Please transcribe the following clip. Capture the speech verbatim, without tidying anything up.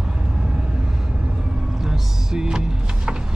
Let's see.